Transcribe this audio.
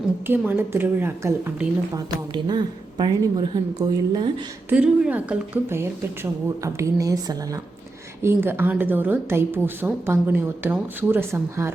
முக்கியமான திருவிழாக்கள் அப்படின்னு பார்த்தோம் அப்படின்னா பழனி முருகன் கோயிலில் திருவிழாக்களுக்கு பெயர் பெற்ற ஊர் அப்படின்னே சொல்லலாம். இங்கே ஆண்டுதோறும் தைப்பூசம், பங்குனி உத்திரம், சூரசம்ஹாரம்.